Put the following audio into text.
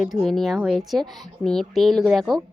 ধুয়ে নেওয়া হয়েছে। নিয়ে তেল দেখো।